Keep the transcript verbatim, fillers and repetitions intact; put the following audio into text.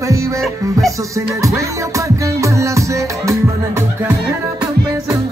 Baby, besos en el cuello pa' calmar la sed. Mi mano en tu cadera pa' empezar.